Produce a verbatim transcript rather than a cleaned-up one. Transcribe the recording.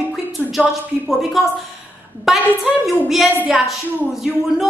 Be quick to judge people, because by the time you wear their shoes, you will know.